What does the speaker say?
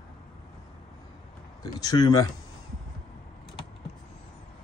Got your Truma.